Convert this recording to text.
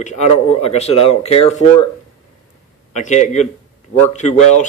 Which I don't, like I said, I don't care for it. I can't get work too well.